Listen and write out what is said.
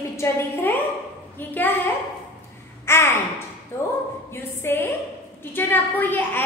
Picture दिख रहे हैं, ये क्या है? एंट। तो यू से टीचर ने आपको ये।